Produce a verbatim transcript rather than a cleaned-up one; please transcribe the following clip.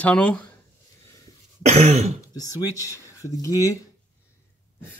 Tunnel, the switch for the gear.